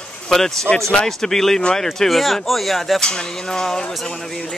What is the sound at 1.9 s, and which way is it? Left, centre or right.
Speech, centre.